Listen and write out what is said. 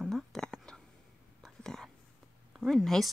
I love that. Look at that. Very nice.